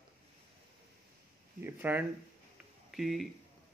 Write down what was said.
ये फ्रंट की।